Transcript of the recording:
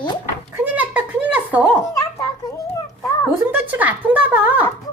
큰일 났다, 큰일 났어. 큰일 났다, 큰일 났다. 고슴도치가 아픈가 봐.